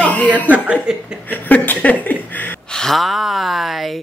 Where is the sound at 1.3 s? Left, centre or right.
Left.